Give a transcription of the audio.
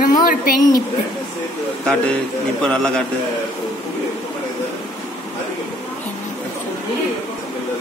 அப்புறமா ஒரு pen nib. காட்டு, நிப்பு நல்லா காட்டு.